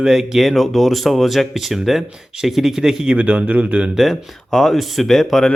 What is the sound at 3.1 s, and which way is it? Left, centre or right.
Speech, right.